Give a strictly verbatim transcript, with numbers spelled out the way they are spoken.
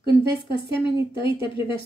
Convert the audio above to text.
Când vezi că semenii tăi te privesc.